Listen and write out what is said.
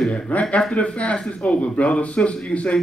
That, right? After the fast is over, brother, sister, you can say,